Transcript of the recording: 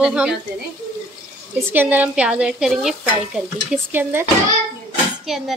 तो हम इसके अंदर हम प्याज ऐड करेंगे फ्राई करके। किसके अंदर? इसके अंदर।